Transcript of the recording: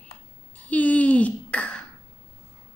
Eek.